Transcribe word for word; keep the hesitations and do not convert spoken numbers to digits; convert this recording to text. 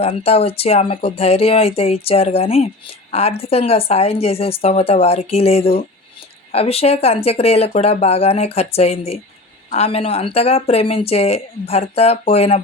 అంతా వచ్చి ఆమెకు ధైర్యం అయితే ఇచ్చారు కానీ ఆర్థికంగా సాయం చేసే స్తోమత వారికి లేదు. అభిషేక్ అంత్యక్రియలకు కూడా బాగానే ఖర్చు అయింది. ఆమెను అంతగా ప్రేమించే భర్త పోయిన.